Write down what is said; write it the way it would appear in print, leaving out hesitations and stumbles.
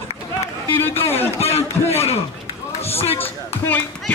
To go, third quarter, 6-point.